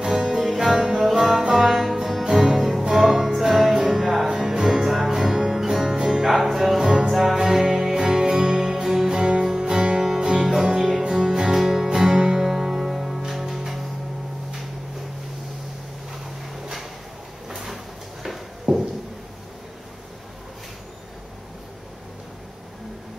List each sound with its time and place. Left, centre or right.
0.0 s music: centre
0.4 s music: centre; by 10.8 s right
10.8 s music: centre
17.5 s sliding door: centre
18.2 s a sound: centre